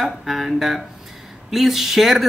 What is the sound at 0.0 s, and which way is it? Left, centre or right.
Speech, centre.